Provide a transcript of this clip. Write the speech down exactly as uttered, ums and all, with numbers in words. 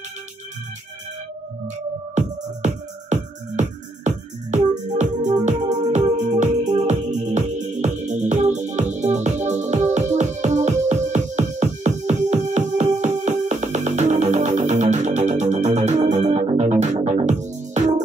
(no speech)